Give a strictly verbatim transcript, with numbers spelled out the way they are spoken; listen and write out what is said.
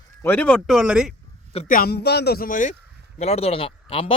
ഒരു പൊട്ട് വെള്ളരി കൃത്യം അമ്പതാം ദിവസം മുതൽ വിളവെടുത്ത് തുടങ്ങാം. അമ്പതാം.